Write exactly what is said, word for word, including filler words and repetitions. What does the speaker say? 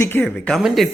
Comment.